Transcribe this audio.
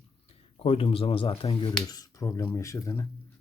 Koyduğumuz zaman zaten görüyoruz problemi yaşadığını.